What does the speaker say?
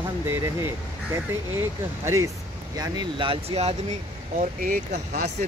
हम दे रहे हैं। कहते एक हरीस यानी लालची आदमी और एक हासिद।